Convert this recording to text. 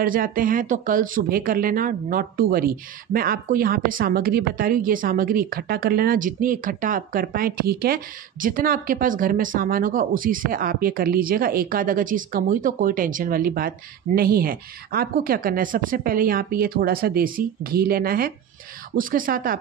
जाते हैं तो कल सुबह कर लेना, not to worry. मैं आपको यहाँ पे सामग्री बता रही हूँ, ये सामग्री इकट्ठा कर लेना, जितनी इकट्ठा आप कर पाएँ ठीक है, जितना आपके पास घर में सामान होगा उसी से आप ये कर लीजिएगा। एक आध अगर चीज़ कम हुई तो कोई टेंशन वाली बात नहीं है। आपको क्या करना है, सबसे पहले यहाँ पे ये थोड़ा सा देसी घी लेना है, उसके साथ आप।